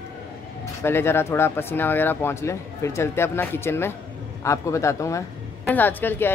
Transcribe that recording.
पहले ज़रा थोड़ा पसीना वगैरह पहुँच ले, फिर चलते हैं अपना किचन में, आपको बताता हूँ मैं। फ्रेंड्स आजकल क्या